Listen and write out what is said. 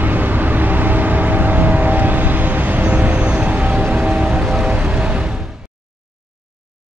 (no speech)